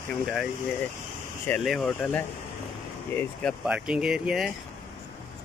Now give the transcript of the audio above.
Guys ये Shelley hotel है, ये इसका पार्किंग एरिया है।